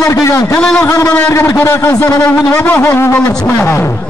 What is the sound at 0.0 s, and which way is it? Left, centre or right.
Speech, left.